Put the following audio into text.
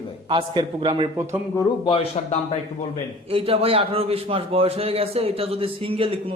আজকের প্রোগ্রামের প্রথম গরু, বয়স আর দামটা একটু বলবেন। এইটা ভাই 18-20 মাস বয়স হয়ে গেছে। এটা যদি সিঙ্গেল কোনো